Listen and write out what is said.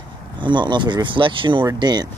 I don't know if it's a reflection or a dent.